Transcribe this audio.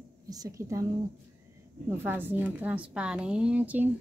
Esse aqui tá no vasinho transparente.